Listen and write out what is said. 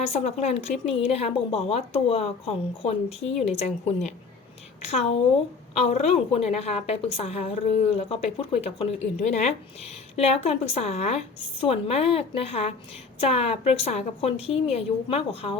สำหรับพลังคลิปนี้นะคะบ่งบอกว่าตัวของคนที่อยู่ในใจของคุณเนี่ย เขาเอาเรื่องของคุณเนี่ยนะคะ ไปปรึกษาหารือแล้วก็ไปพูดคุยกับคนอื่นๆด้วยนะ แล้วการปรึกษาส่วนมากนะคะ จะปรึกษากับคนที่มีอายุมากกว่าเขา